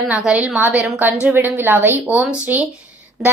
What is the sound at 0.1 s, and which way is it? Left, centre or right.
Speech, centre.